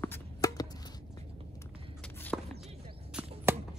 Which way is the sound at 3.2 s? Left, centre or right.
Centre.